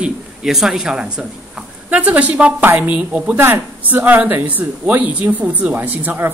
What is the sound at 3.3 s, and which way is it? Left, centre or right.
Speech, right.